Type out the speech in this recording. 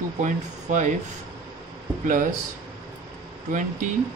2.5 plus 20.